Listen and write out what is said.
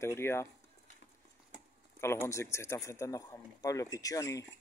Categoría. Carlos Bonzic se está enfrentando a Juan Pablo Piccioni.